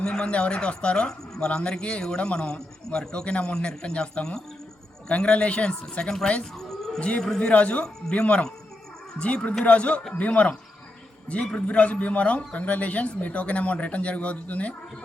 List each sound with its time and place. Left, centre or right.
0.0 s speech: centre